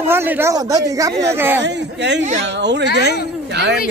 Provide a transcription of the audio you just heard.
Hết ly đó còn tới chị gấp nữa kìa. Chị giờ uống đi chị. Trời em.